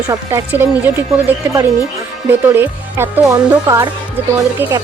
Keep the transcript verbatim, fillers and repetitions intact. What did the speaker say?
সবটা অ্যাকচুয়ালি আমি নিজেও ঠিক মতো দেখতে পারিনি, ভেতরে এত অন্ধকার যে তোমাদেরকে।